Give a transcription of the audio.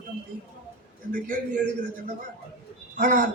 முடியும் என்ற கேள்வி எழுகிறது அல்லவா? ஆனால்.